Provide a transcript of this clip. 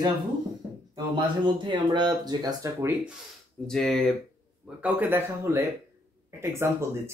তো মাঝে মধ্যে আমরা যে কাজটা করি যে কাউকে দেখা হলে একটা এক্সাম্পল দিচ্ছি।